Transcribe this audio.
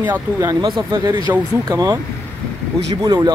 يعطوه، يعني ما صفى غير يجوزوه كمان ويجيبوا له أولاد.